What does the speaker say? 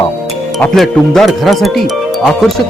आपल्या टुमदार घरासाठी आकर्षक.